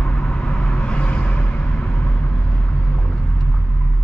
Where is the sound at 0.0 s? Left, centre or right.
Left.